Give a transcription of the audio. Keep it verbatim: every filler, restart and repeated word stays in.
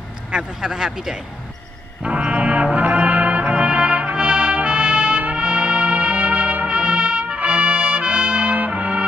Have a, have a happy day.